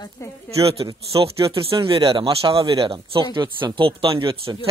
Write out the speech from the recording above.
Götür. Çox götürsən verərəm, aşağı verərəm. Çox götürsən, topdan götürsən.